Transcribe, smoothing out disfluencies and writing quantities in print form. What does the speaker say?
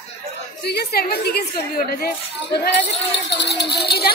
তুই জাস্ট একবার জিজ্ঞেস করবি ওটা যে কোথায় আছে, তুমি কি জানো?